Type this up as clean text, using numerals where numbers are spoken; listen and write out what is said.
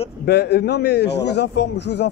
Ben, non mais je vous informe.